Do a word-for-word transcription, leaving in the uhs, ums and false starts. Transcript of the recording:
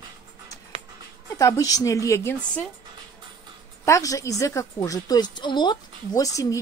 Это обычные леггинсы, также из эко-кожи, то есть лот восемь.